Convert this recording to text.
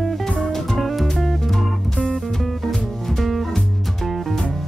(no speech)